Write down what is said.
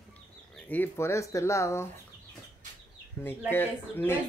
Y por este lado, ni